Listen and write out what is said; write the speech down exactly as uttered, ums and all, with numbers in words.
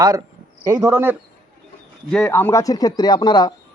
আর এই ধরনের যে আম গাছের ক্ষেত্রে আপনারা।